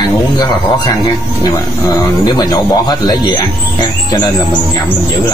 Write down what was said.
Ăn uống rất là khó khăn ha, nhưng mà nếu mà nhổ bỏ hết lấy gì ăn ha, cho nên là mình ngậm mình giữ lại.